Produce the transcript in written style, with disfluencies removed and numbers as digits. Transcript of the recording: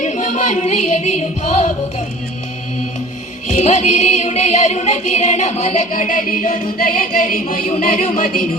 മരുളിയതിനു ഭാവുകം. ഹിമഗിരിയുടെ അരുണകിരണ മലകടലിലൊരുദയകരിമയുണരുമതിനു.